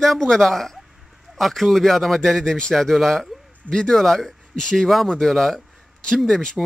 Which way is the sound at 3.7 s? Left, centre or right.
Centre.